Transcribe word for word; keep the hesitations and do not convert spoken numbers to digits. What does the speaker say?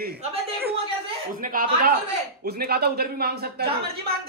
अबे देखूंगा कैसे? उसने कहा तो था, उसने कहा था उधर भी मांग सकता है, जहां मर्जी मांगता।